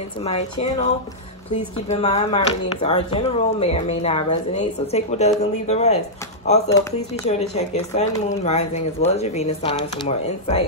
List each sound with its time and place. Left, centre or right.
0.2 s speech: left
1.9 s speech: left